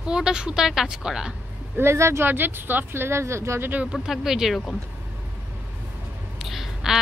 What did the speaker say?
পুরোটা সুতার কাজ করা, laser georgette, soft laser জর্জেটের উপর থাকবে যেরকম।